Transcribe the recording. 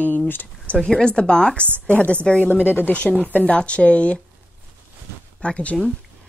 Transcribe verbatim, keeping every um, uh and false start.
So here is the box. They have this very limited edition Fendace packaging.